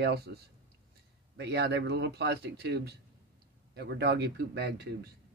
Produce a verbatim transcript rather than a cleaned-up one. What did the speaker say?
Else's. But yeah, they were little plastic tubes that were doggy poop bag tubes.